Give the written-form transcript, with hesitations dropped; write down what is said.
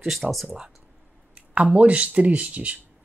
Que está ao seu lado. Amores tristes.